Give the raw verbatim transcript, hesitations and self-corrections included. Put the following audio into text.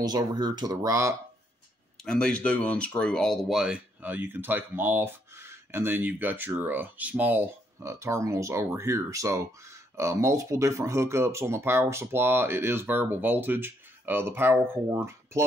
Over here to the right, and these do unscrew all the way. Uh, you can take them off, and then you've got your uh, small uh, terminals over here. So uh, multiple different hookups on the power supply. It is variable voltage. Uh, the power cord plug.